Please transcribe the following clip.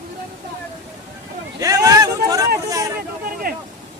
ए भाई, वो छोरा।